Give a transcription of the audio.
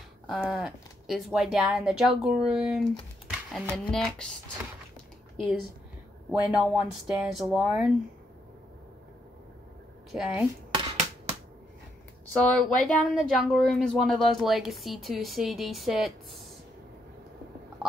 Is Way Down in the Jungle Room, and the next is Where No One Stands Alone. Okay. So, Way Down in the Jungle Room is one of those Legacy 2 CD sets.